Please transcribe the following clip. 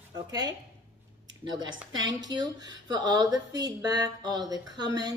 Okay? Now guys, thank you for all the feedback, all the comments.